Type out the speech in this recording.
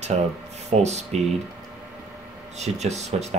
to full speed. Should just switch that.